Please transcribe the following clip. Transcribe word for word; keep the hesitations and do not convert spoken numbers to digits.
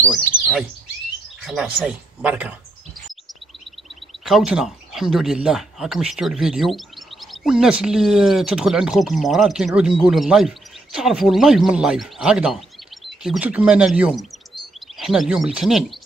هاي خلاص، هاي بركة. خاوتنا الحمد لله، راكم شفتوا الفيديو، والناس اللي تدخل عند خوكم مراد كي نعود نقول ال live تعرفوا ال live من ال live هكذا. كي قلت لكم أنا اليوم، حنا اليوم الاثنين.